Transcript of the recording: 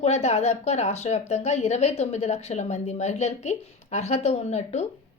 కూడా దాదాపుగా రాష్ట్ర వ్యాప్తంగా 29 లక్షల మంది మహిళలకి అర్హత ఉన్నట్టు.